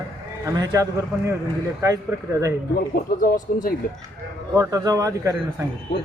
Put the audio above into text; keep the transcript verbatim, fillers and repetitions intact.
आम्ही ह्याच्या अगोदर पण नियोजन दिले, काहीच प्रक्रिया झाली नाही. तुम्हाला कोर्टात जावास कोणी सांगितलं? कोर्टात जावं अधिकाऱ्यांनी सांगितलं.